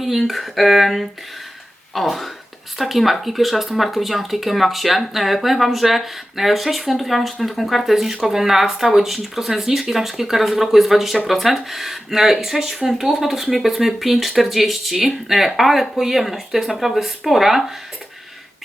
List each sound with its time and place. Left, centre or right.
0.0 s speech: centre